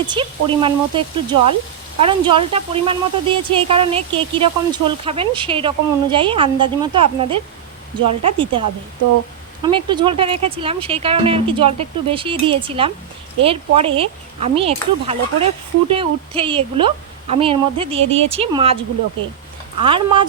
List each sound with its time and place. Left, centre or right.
0.1 s speech: centre
9.6 s speech: centre
19.8 s speech: centre